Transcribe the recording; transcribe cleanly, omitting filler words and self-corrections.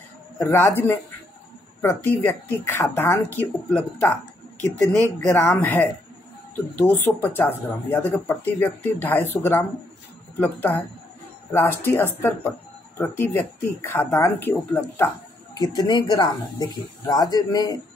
राज्य में प्रति व्यक्ति खाद्यान्न की उपलब्धता कितने ग्राम है? तो 250 ग्राम। याद रखें प्रति व्यक्ति 250 ग्राम उपलब्धता है। राष्ट्रीय स्तर पर प्रति व्यक्ति खाद्यान्न की उपलब्धता कितने ग्राम है? देखिए राज्य में।